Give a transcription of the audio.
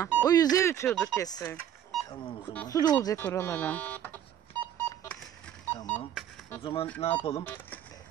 O yüzey ötüyordur kesin. Tamam o zaman. Su dolacak oralara. Tamam. O zaman ne yapalım?